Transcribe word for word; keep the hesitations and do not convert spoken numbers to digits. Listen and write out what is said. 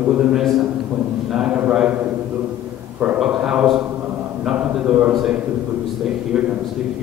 Wilderness, and when night arrived, he would look for a log house, uh, knock on the door and say to the Guru, stay here, can sleep.